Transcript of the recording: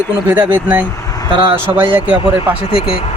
কোনো ভেদাভেদ নাই, তারা সবাই একে অপরের পাশে থেকে।